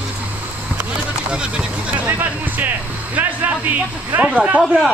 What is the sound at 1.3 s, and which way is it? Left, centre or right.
Speech, centre.